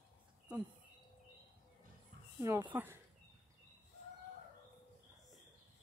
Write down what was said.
No.